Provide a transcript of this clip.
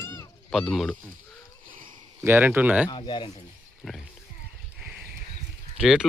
13. Guarantee ఉన్నాయా? Guarantee. Right. రేట్లు.